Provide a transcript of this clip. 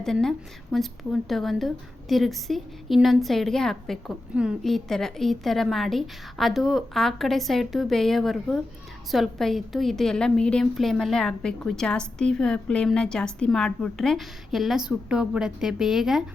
ಅದನ್ನು ಒಂದು ಸ್ಪೂನ್ ತೊಗೊಂಡು ತಿರುಗಿಸಿ ಇನ್ನೊಂದು ಸೈಡ್ಗೆ ಹಾಕಬೇಕು. ಈ ಥರ ಮಾಡಿ ಅದು ಆ ಕಡೆ ಸೈಡ್ದು ಬೇಯೋವರೆಗೂ ಸ್ವಲ್ಪ ಇತ್ತು. ಇದು ಎಲ್ಲ ಮೀಡಿಯಮ್ ಫ್ಲೇಮಲ್ಲೇ ಆಗಬೇಕು. ಜಾಸ್ತಿ ಫ್ಲೇಮ್ನ ಜಾಸ್ತಿ ಮಾಡಿಬಿಟ್ರೆ ಎಲ್ಲ ಸುಟ್ಟೋಗ್ಬಿಡುತ್ತೆ ಬೇಗ.